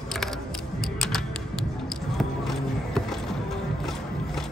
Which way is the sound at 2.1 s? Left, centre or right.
Centre.